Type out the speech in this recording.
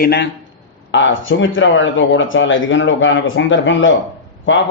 ఆ సుమిత్ర వాళ్లతో కూడా చాలా ఇదిగనుడు. ఒకనొక సందర్భంలో కోపం.